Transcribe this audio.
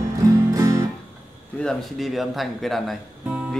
Thì bây giờ mình sẽ đi về âm thanh của cây đàn này.